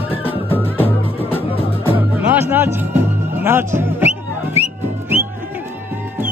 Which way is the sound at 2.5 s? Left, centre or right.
Centre.